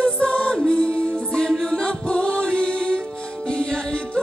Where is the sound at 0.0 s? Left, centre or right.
Centre.